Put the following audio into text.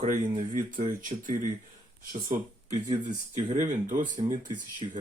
України від 4650 гривень до 7 тисяч гривень.